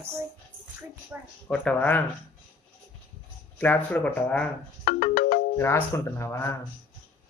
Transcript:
కొట్టవా? Claps కూడా కొట్టవా? రాసుకుంటున్నావా?